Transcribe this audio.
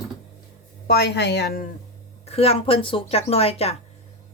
ปล่อยให้อันเครื่องเพิ่นสุกจักหน่อยจ้ะ